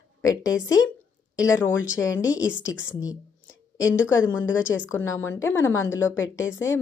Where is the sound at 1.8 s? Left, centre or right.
Centre.